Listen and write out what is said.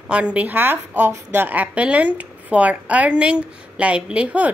on behalf of the appellant for earning livelihood.